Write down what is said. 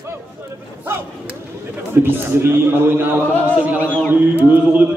L'épicerie Malouena au 45 à la Grande Rue, 2 euros de plus.